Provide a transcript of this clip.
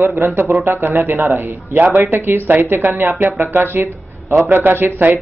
ग्रंथपुरवठा करण्यात येणार आहे. या बैठकीत साहित्यिकांनी आपल्या प्रकाशित, अप्रकाशित साहित्य.